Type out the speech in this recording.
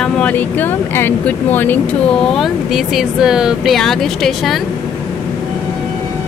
Assalamualaikum and good morning to all. This is Prayag station.